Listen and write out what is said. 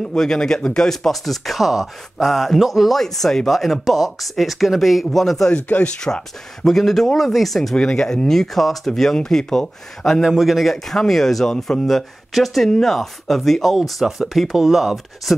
We're going to get the Ghostbusters car. Not the lightsaber in a box, it's going to be one of those ghost traps. We're going to do all of these things. We're going to get a new cast of young people, and then we're going to get cameos on from the just enough of the old stuff that people loved so